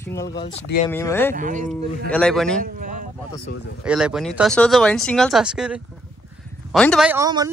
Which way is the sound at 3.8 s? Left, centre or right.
Centre.